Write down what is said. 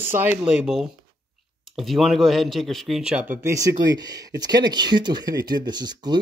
Side label, if you want to go ahead and take your screenshot, but basically it's kind of cute the way they did this. It's